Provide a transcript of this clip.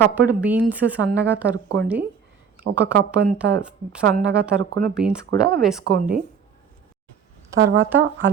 కప్పుడు బీన్స్ సన్నగా తరుక్కోండి. ఒక కప్పు అంత సన్నగా తరుక్కున్న బీన్స్ కూడా వేసుకోండి. తర్వాత.